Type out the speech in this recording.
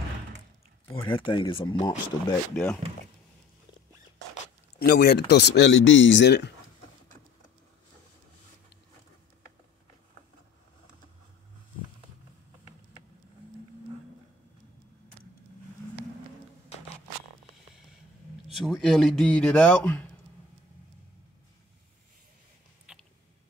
Boy, that thing is a monster back there. You know, we had to throw some LEDs in it. So we LED'd it out.